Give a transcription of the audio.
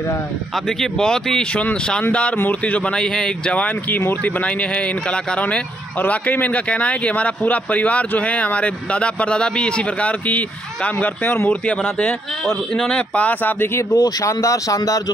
आप देखिए बहुत ही शानदार मूर्ति जो बनाई है, एक जवान की मूर्ति बनाई है इन कलाकारों ने। और वाकई में इनका कहना है कि हमारा पूरा परिवार जो है, हमारे दादा परदादा भी इसी प्रकार की काम करते हैं और मूर्तियां बनाते हैं। और इन्होंने पास आप देखिए दो शानदार शानदार जो।